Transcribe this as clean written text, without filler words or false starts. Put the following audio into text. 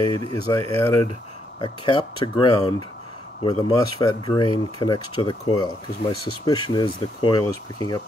Is I added a cap to ground where the MOSFET drain connects to the coil, because my suspicion is the coil is picking up